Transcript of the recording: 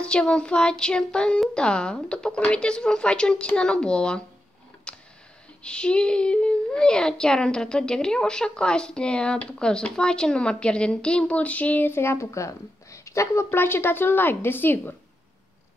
Ce vom face? Păi da, după cum vedeți, vom face un Titanoboa. Și nu e chiar într-atât de greu, așa că hai să ne apucăm să facem, nu mai pierdem timpul și să ne apucăm. Și dacă vă place, dați un like, desigur.